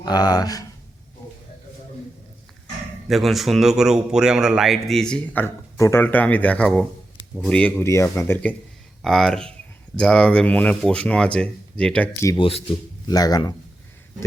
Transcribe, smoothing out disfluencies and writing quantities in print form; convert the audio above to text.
আর দেখুন সুন্দর করে উপরে আমরা লাইট দিয়েছি। আর টোটালটা আমি দেখাবো ঘুরিয়ে ঘুরিয়ে আপনাদেরকে। আর যাদের মনের প্রশ্ন আছে যে এটা কী বস্তু লাগানো, তো।